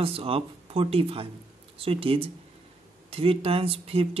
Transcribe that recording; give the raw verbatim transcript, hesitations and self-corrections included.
Of forty-five. So it is three times fifty.